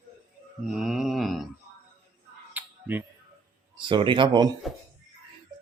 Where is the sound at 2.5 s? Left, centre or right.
Centre.